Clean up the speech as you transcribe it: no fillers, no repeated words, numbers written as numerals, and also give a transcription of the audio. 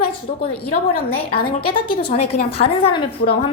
주도권을 잃어버렸네 라는 걸 깨닫기도 전에 그냥 다른 사람을 부러워한다.